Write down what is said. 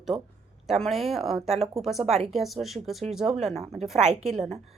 त्यामुळे त्याला खूप असं बारीक गॅसवर शिजवलं ना, म्हणजे फ्राय केलं ना.